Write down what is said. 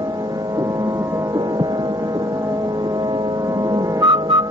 (no speech)